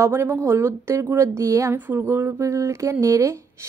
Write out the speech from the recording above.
লবণ এবং হলুদের গুঁড়ো দিয়ে আমি ফুলকপিগুলিকে নেড়ে